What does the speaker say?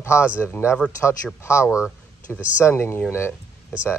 Positive, never touch your power to the sending unit. It's that